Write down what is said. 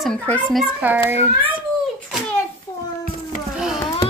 Some Christmas cards. Tiny Transformer.